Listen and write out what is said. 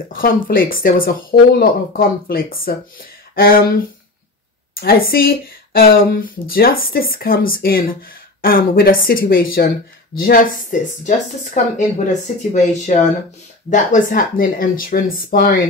Conflicts. There was a whole lot of conflicts. I see justice comes in with a situation. Justice come in with a situation that was happening and transpiring.